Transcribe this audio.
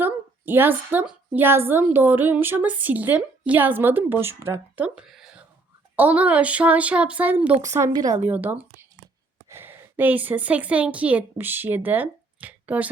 Yazdım. Yazdığım doğruymuş ama sildim. Yazmadım, boş bıraktım. Onu şu an şey yapsaydım 91 alıyordum. Neyse, 82 77. Görsel.